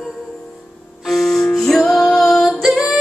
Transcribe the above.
You're